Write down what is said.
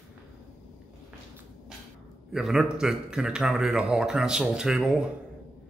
You have a nook that can accommodate a hall console table.